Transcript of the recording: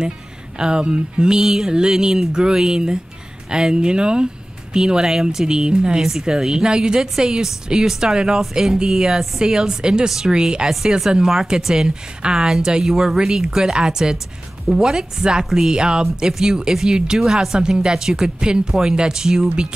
Me learning, growing, and, you know, being what I am today, Nice. Basically. Now, you did say you started off in the sales industry, as sales and marketing, and you were really good at it. What exactly, if you do have something that you could pinpoint that you became